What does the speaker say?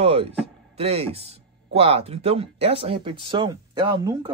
2, 3, 4. Então, essa repetição, ela nunca